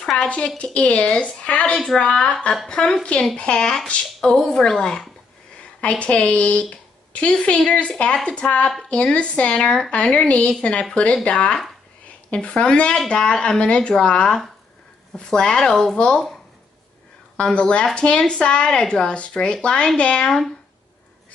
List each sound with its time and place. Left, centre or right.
0.1 s speech: left
5.6 s a woman's voice: left
17.4 s speech: centre
20.2 s speech: centre